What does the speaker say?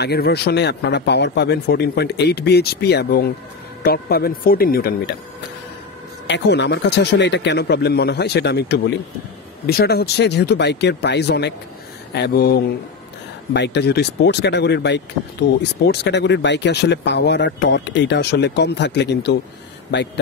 আগের ভার্সনে আপনারা পাওয়ার পাবেন 14.8 bhp এবং টর্ক পাবেন 14 নিউটন মিটার। এখন আমার কাছে আসলে এটা কেন প্রবলেম মনে হয় সেটা আমি একটু বলি। বিষয়টা হচ্ছে, যেহেতু বাইকের প্রাইস অনেক এবং বাইকটা যেহেতু স্পোর্টস ক্যাটাগরির বাইক, তো স্পোর্টস ক্যাটাগরির বাইকে আসলে পাওয়ার আর টর্ক এইটা আসলে কম থাকলে কিন্তু বাইকটা